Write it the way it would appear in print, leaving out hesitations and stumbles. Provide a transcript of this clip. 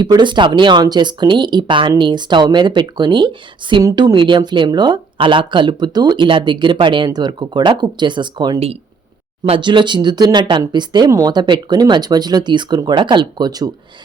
ఇప్పుడు స్టవ్ని ఆన్ చేసుకుని ఈ ప్యాన్ని స్టవ్ మీద పెట్టుకొని SIM to medium ఫ్లేమ్లో అలా కలుపుతూ ఇలా దగ్గర పడేంత వరకు కూడా కుక్ చేసేసుకోండి. మధ్యలో చిందుతున్నట్టు అనిపిస్తే మూత పెట్టుకుని మధ్య మధ్యలో తీసుకుని కూడా కలుపుకోవచ్చు.